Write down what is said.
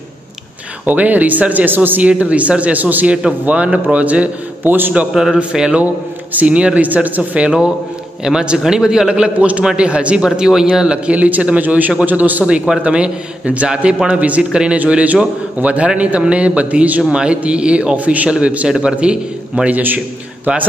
Okay, research associate, research associate 1, project post doctoral fellow, senior research fellow, એમાં જ ઘણી બધી અલગ અલગ પોસ્ટ માટે હજી ભરતીઓ અહીંયા લખેલી છે, તમે જોઈ શકો છો દોસ્તો. તો એકવાર તમે જાતે પણ વિઝિટ કરીને જોઈ લેજો. વધારાની તમને બધી જ માહિતી એ ઓફિશિયલ વેબસાઇટ પરથી મળી જશે. તો આશા